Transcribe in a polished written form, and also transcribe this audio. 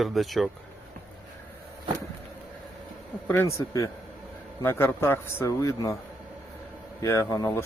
Чердачок. Ну, в принципі, на картах все видно. Я його налаштував.